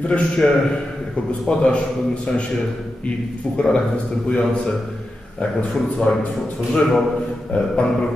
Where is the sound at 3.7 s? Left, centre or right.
Left.